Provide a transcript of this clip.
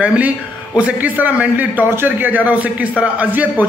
Family, उसे किस तरह मेंटली टॉर्चर किया जा रहा है, उसे किस तरह अजियत।